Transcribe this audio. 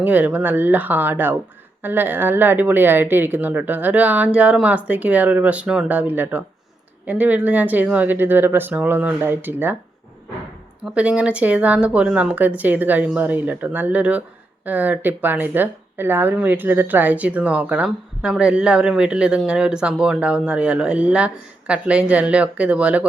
വരുമ്പോൾ നല്ല ഹാർഡാവും. നല്ല നല്ല അടിപൊളിയായിട്ട് ഇരിക്കുന്നുണ്ട് കേട്ടോ. ഒരു 5-6 മാസത്തേക്ക് വേറൊരു പ്രശ്നവും ഉണ്ടാവില്ല കേട്ടോ. എന്റെ വീട്ടിൽ ഞാൻ ചെയ്ത് നോക്കിയിട്ട് ഇതുവരെ പ്രശ്നങ്ങളൊന്നും ഉണ്ടായിട്ടില്ല. അപ്പോൾ ഇതിങ്ങനെ ചെയ്തതാണെന്ന് പോലും നമുക്കിത് ചെയ്ത് കഴിയുമ്പോൾ അറിയില്ല കേട്ടോ. നല്ലൊരു ടിപ്പാണിത്. എല്ലാവരും വീട്ടിലിത് ട്രൈ ചെയ്ത് നോക്കണം. നമ്മുടെ എല്ലാവരും വീട്ടിലിതിങ്ങനെ ഒരു സംഭവം ഉണ്ടാവുമെന്നറിയാമല്ലോ. എല്ലാ കട്ടിളയും ജനലയും ഒക്കെ ഇതുപോലെ.